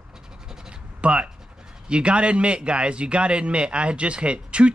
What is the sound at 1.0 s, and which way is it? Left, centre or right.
A man's voice, right.